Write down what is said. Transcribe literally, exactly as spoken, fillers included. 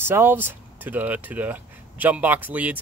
Themselves, to the to the jump box leads.